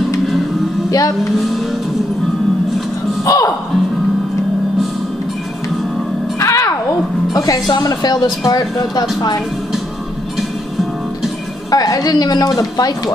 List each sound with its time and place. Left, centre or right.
0.8 s speech: left
3.3 s speech: left
6.4 s music: left
7.8 s speech: left
11.7 s speech: left